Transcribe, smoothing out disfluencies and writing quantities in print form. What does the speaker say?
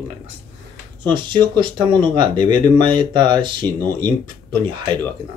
になります。その出力したものがレベルメーター IC のインプットに入るわけなん。